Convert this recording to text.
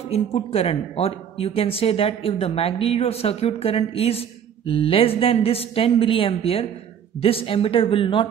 Input current, or you can say that if the magnitude of circuit current is less than this 10 milliampere, this emitter will not